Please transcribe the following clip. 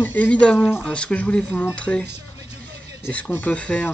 Évidemment, ce que je voulais vous montrer et ce qu'on peut faire.